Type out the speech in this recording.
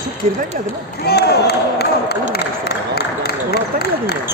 Çok geriden geldin ha. Alırım ben seni. 16'dan geldin ya.